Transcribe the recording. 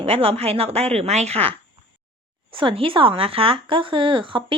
แวดล้อมภายนอกได้หรือไม่ค่ะ ส่วนที่ 2 นะคะ ก็คือ copy.